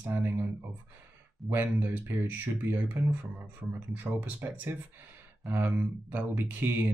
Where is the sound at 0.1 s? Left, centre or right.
Right.